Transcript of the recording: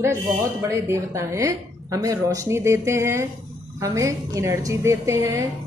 सूरज बहुत बड़े देवता हैं, हमें रोशनी देते हैं, हमें एनर्जी देते हैं।